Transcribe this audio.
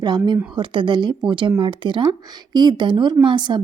ಬ್ರಾಹ್ಮಿ ಮುಹೂರ್ತದಲ್ಲಿ ಪೂಜೆ ಮಾಡ್ತೀರಾ. ಈ ಧನುರ್ಮಾಸ.